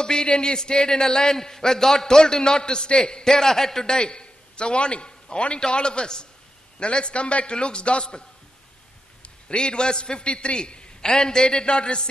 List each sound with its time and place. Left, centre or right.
0.0 s a man's voice: centre
3.8 s a man's voice: left